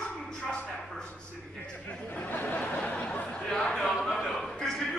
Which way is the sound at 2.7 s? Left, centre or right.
Left.